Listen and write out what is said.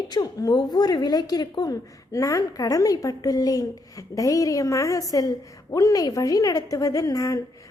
ஏற்றும் ஒவ்வொரு விளக்கிற்கும் நான் கடமைப்பட்டுள்ளேன். தைரியமாக செல். உன்னை வழி நடத்துவது நான்.